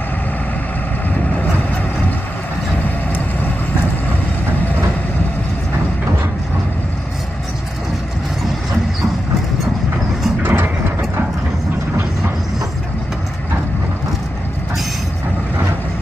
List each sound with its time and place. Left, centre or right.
10.4 s mechanisms: right